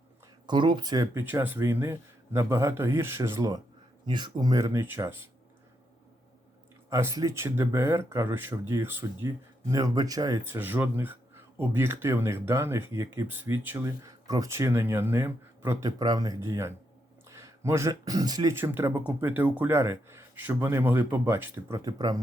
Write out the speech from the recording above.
Корупція під час війни набагато гірше зло, ніж у мирний час. А слідчі ДБР кажуть, що в діях судді не вбачається жодних об'єктивних даних, які б свідчили про вчинення ним протиправних діянь. Може, слідчим треба купити окуляри, щоб вони могли побачити протиправні.